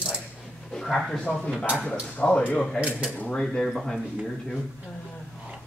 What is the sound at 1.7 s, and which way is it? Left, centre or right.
Speech, left.